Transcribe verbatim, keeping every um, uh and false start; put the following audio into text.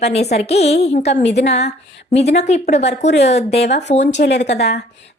అనేసరికి ఇంకా మిథున మిథునకు ఇప్పటి వరకు దేవా ఫోన్ చేయలేదు కదా.